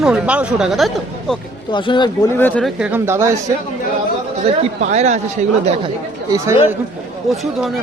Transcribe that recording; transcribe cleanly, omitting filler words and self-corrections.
1200 টাকা, তাই তো? ওকে। তো আসলে এবার গলির ভেতরে কিরকম দাদা এসছে, তাদের কি পায়রা আছে সেগুলো দেখায়। এই সাইডে দেখুন প্রচুর ধরনের।